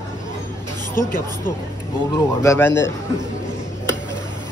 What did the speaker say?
Stok yap stok. Doldur o var. Ve ben de.